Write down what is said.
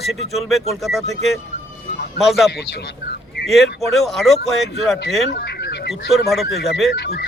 সেটি চলবে কলকাতা থেকে মালদা পর্যন্ত। এরপরেও আরও কয়েক জোড়া ট্রেন উত্তর ভারতে যাবে।